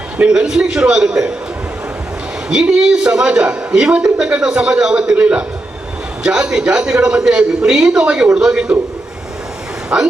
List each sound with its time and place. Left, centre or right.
0.2 s a man's voice: centre
2.5 s a man's voice: centre
9.9 s a man's voice: right